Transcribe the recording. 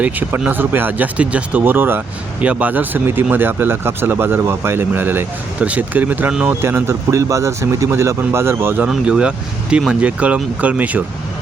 150 रुपये हा जास्तीत जास्त वरोरा या बाजार समितीमध्ये आपल्याला कापसाला बाजारभाव पाहायला मिळालेला आहे. तर शेतकरी मित्रांनो, त्यानंतर पुढील बाजार समितीमधील आपण बाजारभाव जाणून घेऊया, ती म्हणजे कळमेश्वर.